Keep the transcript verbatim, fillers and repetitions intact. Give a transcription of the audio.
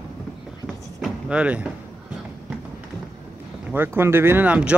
Belê. Wek hûn dibînin em.